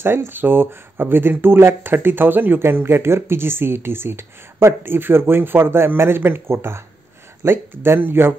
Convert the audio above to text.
So within 2,30,000 you can get your PGCET seat. But if you are going for the management quota, like, then you have